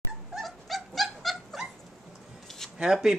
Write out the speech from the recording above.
Happy